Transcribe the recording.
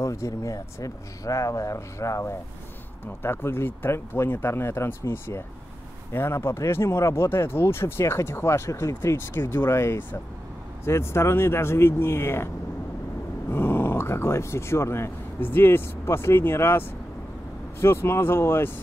В дерьме, цепь ржавая, ржавая. Вот так выглядит планетарная трансмиссия. И она по-прежнему работает лучше всех этих ваших электрических дюраэйсов. С этой стороны даже виднее. О, какое все черное. Здесь последний раз все смазывалось.